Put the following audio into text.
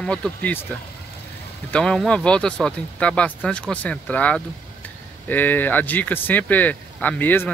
motopista. Então é uma volta só, tem que estar bastante concentrado. A dica sempre é a mesma,